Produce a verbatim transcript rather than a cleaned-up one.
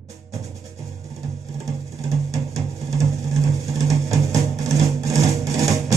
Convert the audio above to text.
(no speech)